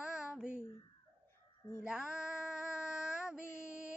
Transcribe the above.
നിലാവേ.